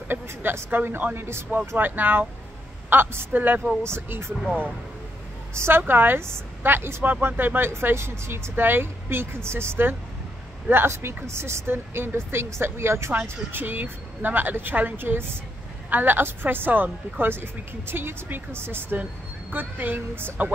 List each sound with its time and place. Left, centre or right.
0.1 s a woman's voice: right
3.8 s speech: right
5.6 s a woman's voice: right
13.5 s a woman's voice: right